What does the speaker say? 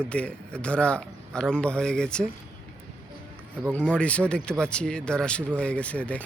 মধ্যে ধরা আরম্ভ হয়ে গেছে এবং মরিচও দেখতে পাচ্ছি ধরা শুরু হয়ে গেছে।